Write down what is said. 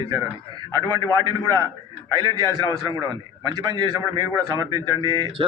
చేశారని అటువంటి వాటిని కూడా హైలైట్ చేయాల్సిన అవసరం కూడా ఉంది. మంచి పని చేసినప్పుడు మీరు కూడా సమర్థించండి.